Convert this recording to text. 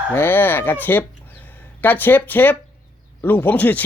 แหม กระเชฟ กระเชฟ เชฟ ลูกผมชื่อเช